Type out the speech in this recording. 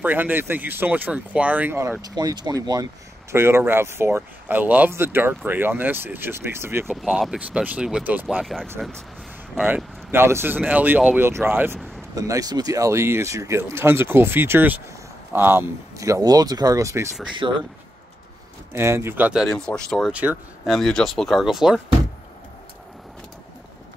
Hyundai, thank you so much for inquiring on our 2021 Toyota RAV4. I love the dark gray on this. It just makes the vehicle pop, especially with those black accents. All right, now this is an LE all-wheel drive. The nice thing with the LE is you get tons of cool features. You got loads of cargo space for sure. And you've got that in-floor storage here and the adjustable cargo floor.